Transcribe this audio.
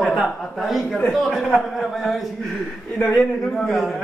Hasta Iker, todos tenemos remera para ir a ver AC/DC. Y no viene nunca.